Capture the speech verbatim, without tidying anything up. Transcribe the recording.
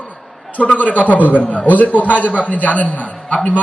ছোট করে কথা বলবেন না। ও যে কোথায় যাবে আপনি জানেন না। আপনি।